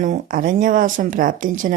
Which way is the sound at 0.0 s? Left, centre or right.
Right.